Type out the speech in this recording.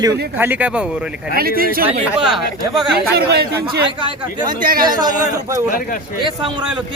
खाली काय भाव राहिले खाली? खाली 300 रुपये. हे बघा. 300 रुपये, 300. ऐका, ऐका, ते सांगून राहिलो.